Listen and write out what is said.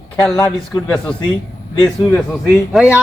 খেলনা বিস্কুট বেচছি, লেচু বেচছি। ওই।